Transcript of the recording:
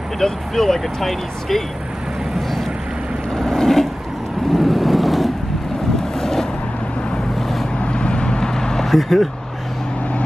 It doesn't feel like a tiny skate.